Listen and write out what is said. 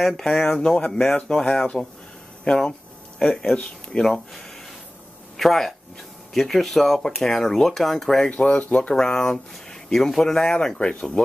Pans, no mess, no hassle. You know, it's, you know, try it. Get yourself a canner. Look on Craigslist, look around, even put an ad on Craigslist.